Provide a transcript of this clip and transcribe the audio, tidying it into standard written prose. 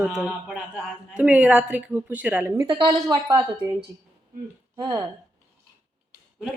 होतं. हा, पण आता आज नाही. तुम्ही रात्री खूप उशीर आले. मी तर कालच वाट पाहत होते यांची. हा. उलट.